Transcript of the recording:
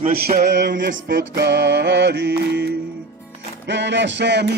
My się nie spotkali, bo nasza.